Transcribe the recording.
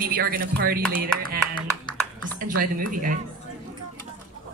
We are gonna party later and just enjoy the movie, guys.